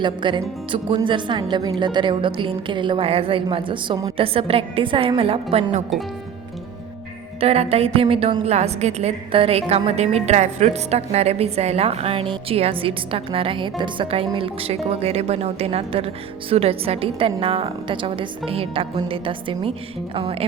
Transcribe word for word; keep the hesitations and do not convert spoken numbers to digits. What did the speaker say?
Up करेन. चुकून जर सांडलं बिंडलं तर एवढं क्लीन केलेलं वाया जाईल माझं. सो म्हणून तसं प्रॅक्टिस आहे मला, पण नको. तर आता इथे मी दोन ग्लास घेतलेत. तर एकामध्ये मी ड्रायफ्रूट्स टाकणार आहे भिजायला आणि चिया सीड्स टाकणार आहे. तर सकाळी मिल्कशेक वगैरे बनवते ना, तर सूरजसाठी त्यांना त्याच्यामध्ये हे टाकून देत असते मी.